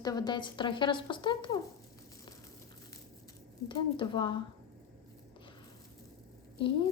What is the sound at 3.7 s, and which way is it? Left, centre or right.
Speech, centre.